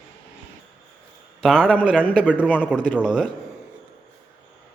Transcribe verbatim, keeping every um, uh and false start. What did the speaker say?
താഴെ നമ്മൾ രണ്ട് ബെഡ്റൂമാണ് കൊടുത്തിട്ടുള്ളത്.